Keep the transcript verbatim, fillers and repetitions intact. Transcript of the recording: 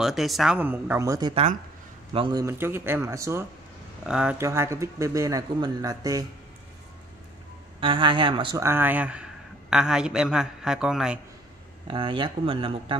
Mở T sáu và một đầu mở T tám. Mọi người mình chốt giúp em mã số à, cho hai cái vít bê bê này của mình là T A hai ha, mã số A hai ha, A hai giúp em ha. Hai con này à, giá của mình là một trăm.